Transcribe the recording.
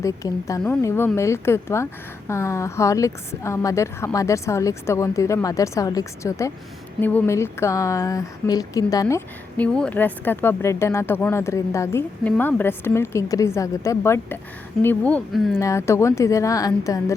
ಅದಕ್ಕಿಂತನೂ ನೀವು ಮಿಲ್ಕ್ ಅಥವಾ Horlicks, mother's Horlicks ತೊಗೊತಿದ್ರೆ mother's Horlicks ಜೊತೆ ನೀವು ಮಿಲ್ಕಿಂದಾನೇ ನೀವು ರಸ್ಕ್ ಅಥವಾ ಬ್ರೆಡ್ಡನ್ನು ತೊಗೊಳೋದ್ರಿಂದಾಗಿ ನಿಮ್ಮ breast milk increase ಆಗುತ್ತೆ. ಬಟ್ ನೀವು ತೊಗೊತಿದ್ದೀರ ಅಂತಂದರೆ.